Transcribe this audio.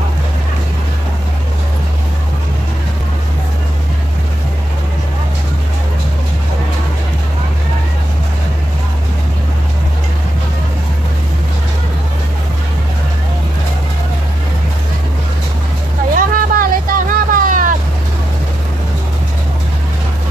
ไก่ย่าง 5 บาทเลยจ้า 5 บาท